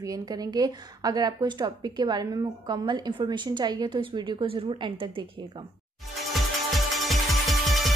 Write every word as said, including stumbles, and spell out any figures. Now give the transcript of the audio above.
Revision करेंगे। अगर आपको इस टॉपिक के बारे में मुकम्मल इंफॉर्मेशन चाहिए तो इस वीडियो को ज़रूर एंड तक देखिएगा।